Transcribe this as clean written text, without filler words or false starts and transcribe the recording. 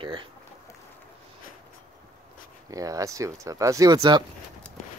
Yeah, I see what's up. I see what's up.